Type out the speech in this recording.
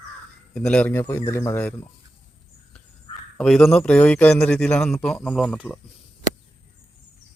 ഇന്നലെ ഇറങ്ങിയപ്പോൾ ഇന്നലെയും മഴയായിരുന്നു. അപ്പോൾ ഇതൊന്ന് പ്രയോഗിക്കുക എന്ന രീതിയിലാണ് ഇന്നിപ്പോൾ നമ്മൾ വന്നിട്ടുള്ളത്.